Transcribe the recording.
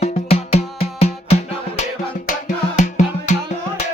తీర్చుమన్నా. అన్నము రేవంతన్న.